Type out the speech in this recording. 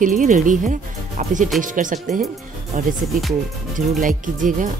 के लिए रेडी है। आप इसे टेस्ट कर सकते हैं और रेसिपी को ज़रूर लाइक कीजिएगा।